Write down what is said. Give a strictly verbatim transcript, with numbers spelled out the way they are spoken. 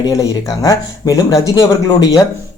ஐடியாவில் இருக்காங்க. மேலும் ரஜினி அவர்களுடைய